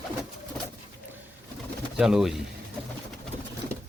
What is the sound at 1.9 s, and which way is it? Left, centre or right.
Speech, centre.